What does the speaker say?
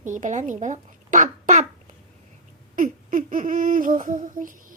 หนีไปแล้วหนีไปแล้ว ปับปับ เฮ้ย